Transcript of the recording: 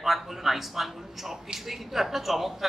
পান বলুন, আইস পান বলুন, সব কিছুতেই কিন্তু একটা চমক থাকে।